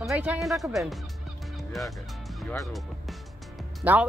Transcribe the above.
Dan weet jij dat ik er ben. Ja, oké. Moet je hard roepen. Nou,